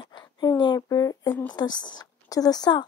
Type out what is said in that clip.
their neighbor to the south.